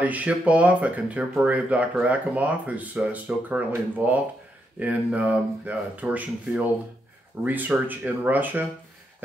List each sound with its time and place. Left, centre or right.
0.0 s speech: right